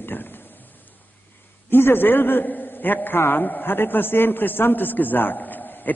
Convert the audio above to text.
Hat. Dieser selbe Herr Kahn hat etwas sehr Interessantes gesagt.